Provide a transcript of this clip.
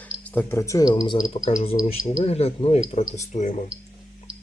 Ось так працює, я вам зараз покажу зовнішній вигляд, ну і протестуємо.